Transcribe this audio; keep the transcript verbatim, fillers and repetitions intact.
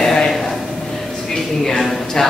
Right. Speaking of